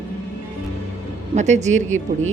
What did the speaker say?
ಮತ್ತು ಜೀರಿಗೆ ಪುಡಿ.